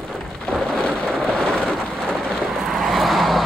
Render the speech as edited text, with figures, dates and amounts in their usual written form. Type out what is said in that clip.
(no speech)